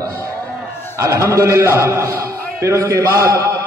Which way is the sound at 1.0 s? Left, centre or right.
Right.